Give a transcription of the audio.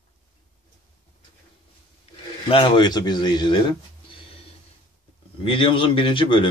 Merhaba YouTube izleyicileri. Videomuzun birinci bölümü.